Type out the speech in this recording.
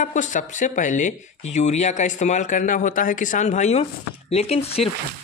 आपको सबसे पहले यूरिया का इस्तेमाल करना होता है किसान भाइयों, लेकिन सिर्फ।